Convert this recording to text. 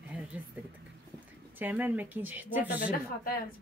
هرس دكدك. الثمن ما كاينش حتى في الجملة. خطير.